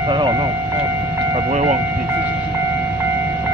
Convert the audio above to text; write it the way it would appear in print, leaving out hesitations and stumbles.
还好，那我才不会忘记。